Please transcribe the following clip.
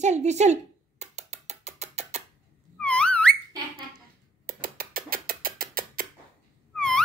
Whistle.